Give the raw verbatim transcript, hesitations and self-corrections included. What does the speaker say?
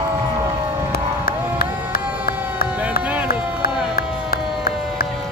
Bandana's back.